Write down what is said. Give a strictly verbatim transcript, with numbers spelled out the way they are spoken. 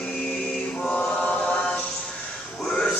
Washed, were.